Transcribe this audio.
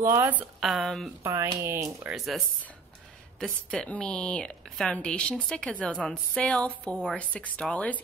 Law's buying, where is this? This Fit Me foundation stick because it was on sale for $6.